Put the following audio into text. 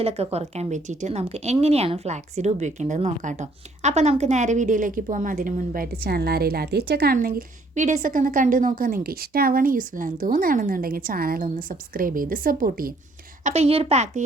ൊക്കെ കുറയ്ക്കാൻ പറ്റിയിട്ട് നമുക്ക് എങ്ങനെയാണ് ഫ്ലാക്സീഡ് ഉപയോഗിക്കേണ്ടത് നോക്കാം കേട്ടോ. അപ്പോൾ നമുക്ക് നേരെ വീഡിയോയിലേക്ക് പോകാം. അതിന് മുൻപായിട്ട് ചാനൽ ആരെങ്കിലും ആദ്യമായിട്ട് കാണുന്നെങ്കിൽ വീഡിയോസൊക്കെ ഒന്ന് കണ്ടു നോക്കുക. നിങ്ങൾക്ക് ഇഷ്ടമാവുകയാണ്, യൂസ്ഫുൾ ആണെന്ന് തോന്നുകയാണെന്നുണ്ടെങ്കിൽ ചാനൽ ഒന്ന് സബ്സ്ക്രൈബ് ചെയ്ത് സപ്പോർട്ട് ചെയ്യും. അപ്പോൾ ഈ ഒരു പാക്ക്